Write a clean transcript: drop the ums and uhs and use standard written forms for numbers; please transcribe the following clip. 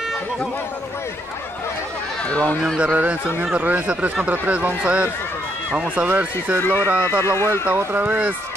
Ahí va Unión Guerrerense, Unión Guerrerense 3 contra 3, vamos a ver. Vamos a ver si se logra dar la vuelta otra vez.